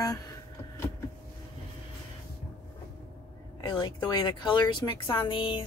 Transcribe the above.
I like the way the colors mix on these.